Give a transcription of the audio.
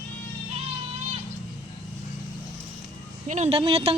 Yun, ang dami natanggal.